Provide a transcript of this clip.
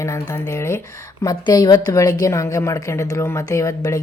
ಅಂತಂದೇಳಿ. ಮತ್ತು ಇವತ್ತು ಬೆಳಗ್ಗೆನೂ ಹಂಗೆ ಮಾಡ್ಕೊಂಡಿದ್ರು. ಮತ್ತು ಇವತ್ತು ಬೆಳಗ್ಗೆ.